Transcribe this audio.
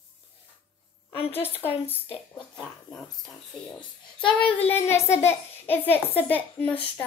I'm just going to stick with that. Now it's time for yours. Sorry, Evelyn, if it's a bit mushed up.